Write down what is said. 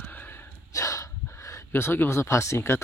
자, 이거 석이버섯 봤으니까.